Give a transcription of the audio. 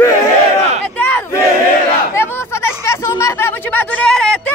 Ferreira! Eterno! Ferreira! Revolução das Peças, o mais brabo de Madureira! Eterno!